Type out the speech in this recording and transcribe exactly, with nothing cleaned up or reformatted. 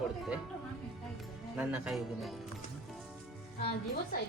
ಕೊಡುತ್ತೆ ನನ್ನ ಕೈಗೆ. ದಿವಸ.